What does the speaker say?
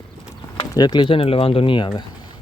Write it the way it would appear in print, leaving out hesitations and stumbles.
એકલી છે ને એટલે વાંધો નહીં આવે.